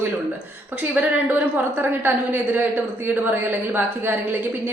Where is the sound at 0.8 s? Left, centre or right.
Right.